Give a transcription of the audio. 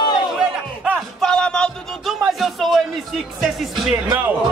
Ajoelha. Ah, fala mal do Dudu, mas eu sou o MC que cê se espelha. Não.